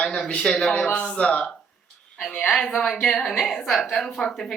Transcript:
Aynen, bir şeyler Falan. yapsa. Hani her zaman gel hani zaten ufak tefek.